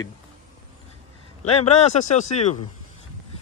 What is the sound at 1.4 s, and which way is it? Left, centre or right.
Speech, centre.